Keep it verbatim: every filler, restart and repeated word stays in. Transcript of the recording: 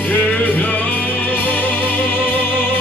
Тебя.